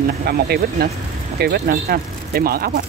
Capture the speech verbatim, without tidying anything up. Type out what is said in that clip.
Và một cây vít nữa, một cây vít nữa ha, để mở ốc á.